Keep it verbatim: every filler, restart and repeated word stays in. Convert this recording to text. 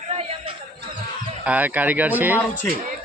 આ કારીગર છે. મારું છે.